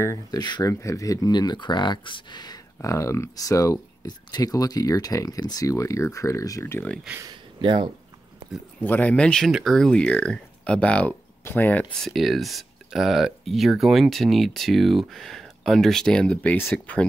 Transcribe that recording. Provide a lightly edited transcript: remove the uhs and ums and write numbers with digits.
The shrimp have hidden in the cracks. So take a look at your tank and see what your critters are doing. Now, what I mentioned earlier about plants is you're going to need to understand the basic principles.